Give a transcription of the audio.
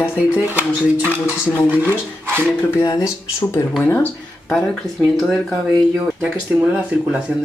El aceite, como os he dicho en muchísimos vídeos, tiene propiedades súper buenas para el crecimiento del cabello, ya que estimula la circulación.